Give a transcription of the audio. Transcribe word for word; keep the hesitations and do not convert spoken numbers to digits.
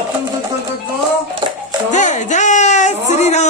Jai Jai Shri Ram.